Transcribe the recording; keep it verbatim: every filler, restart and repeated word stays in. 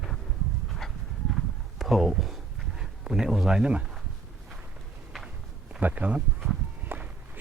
Paul. Bu ne, uzaylı mı? Bakalım.